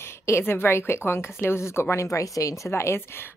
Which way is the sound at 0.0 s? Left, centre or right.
Left.